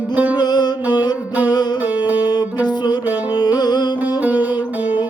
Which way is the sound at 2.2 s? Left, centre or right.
Left.